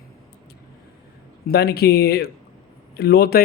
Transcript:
దానికి లోతైన.